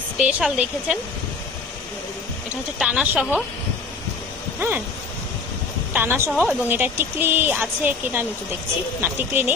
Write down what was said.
Special দেখেছেন, এটা হচ্ছে টানা সহ, হ্যাঁ টানা সহ, এবং এটা টিকলি আছে কিনা আমি একটু দেখছি, না টিকলি নেই।